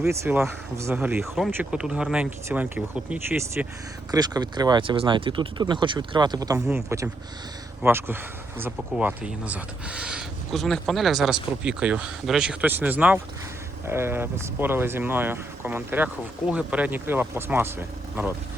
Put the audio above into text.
Вицвіла взагалі. Хромчик тут гарненький, ціленький, вихлопні чисті. Кришка відкривається, ви знаєте, і тут, і тут. Не хочу відкривати, бо там гуму потім важко запакувати її назад. В кузовних панелях зараз пропікаю. До речі, хтось не знав, спорили зі мною в коментарях, в Куги передні крила пластмасові, народ.